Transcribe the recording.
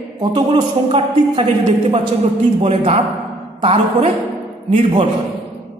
কতগুলো সংখ্যার টিথ থাকে, যে দেখতে পাচ্ছ এগুলো টিথ বলে, দাঁত, তার উপরে নির্ভর করে।